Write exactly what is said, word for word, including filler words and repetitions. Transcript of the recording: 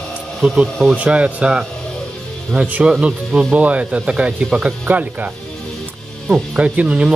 Тут вот получается, значок, ну, тут была это такая типа как калька. Ну, картину немного.